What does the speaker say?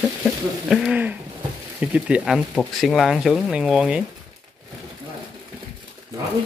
Iki di unboxing langsung ning wonge.